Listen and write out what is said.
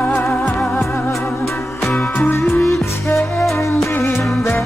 Pretending that.